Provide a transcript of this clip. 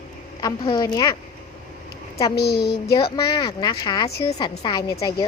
อำเภอเนี้ย จะมีเยอะมากนะคะ ชื่อสันทรายเนี่ยจะเยอะ